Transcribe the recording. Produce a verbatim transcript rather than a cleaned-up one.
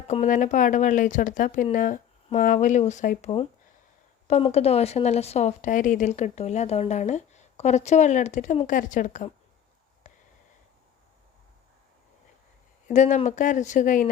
അരക്കുമ്പോൾ തന്നെ പാട് വെള്ളം ഒഴിച്ച് കൊടുത്താൽ പിന്നെ മാവ് ലൂസായി പോവും. അപ്പോൾ നമുക്ക് ദോശ നല്ല സോഫ്റ്റായ രീതിയിൽ കിട്ടില്ല. അതുകൊണ്ടാണ് കുറച്ച് വെള്ളം എടുത്തിട്ട് നമുക്ക് അരച്ചെടുക്കാം. ഇത് നമുക്ക് അരച്ച് കഴിഞ്ഞാൽ.